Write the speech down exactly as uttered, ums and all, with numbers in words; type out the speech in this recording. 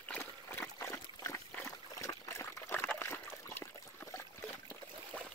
(no speech)